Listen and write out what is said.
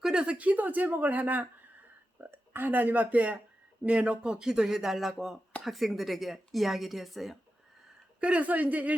그래서 기도 제목을 하나 하나님 앞에 내놓고 기도해 달라고 학생들에게 이야기를 했어요. 그래서 이제